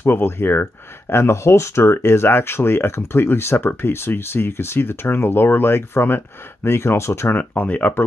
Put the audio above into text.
Swivel here, and the holster is actually a completely separate piece. So you can see the turn the lower leg from it, and then you can also turn it on the upper.